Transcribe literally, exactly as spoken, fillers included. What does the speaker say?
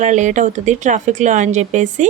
Late అవుతుంది ట్రాఫిక్లో అని చెప్పేసి.